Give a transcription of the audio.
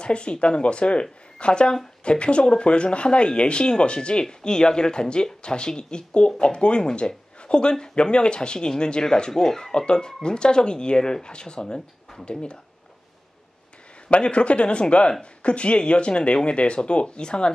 살 수 있다는 것을 가장 대표적으로 보여주는 하나의 예시인 것이지, 이 이야기를 단지 자식이 있고 없고의 문제 혹은 몇 명의 자식이 있는지를 가지고 어떤 문자적인 이해를 하셔서는 안 됩니다. 만일 그렇게 되는 순간 그 뒤에 이어지는 내용에 대해서도 이상한